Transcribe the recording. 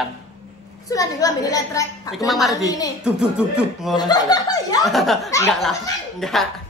Sudah diklambini letrek. Iku mang mari di dup dup dup dup ngono. Ya. Enggak lah, enggak.